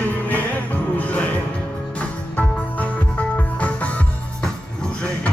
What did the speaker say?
Nie dłużej. Dłużej.